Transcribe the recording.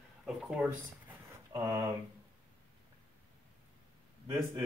Of course, this